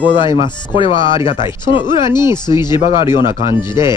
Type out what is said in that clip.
ございます。これはありがたい。その裏に炊事場があるような感じで、